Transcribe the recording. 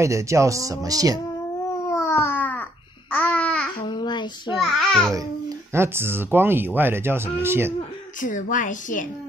的叫什么线？红外线。对，那紫光以外的叫什么线？紫外线。